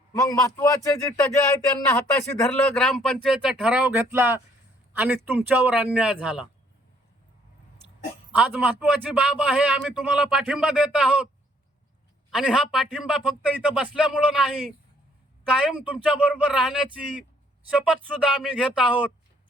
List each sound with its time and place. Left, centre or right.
0.2 s a man's voice: centre
8.4 s a man's voice: centre
12.3 s a man's voice: centre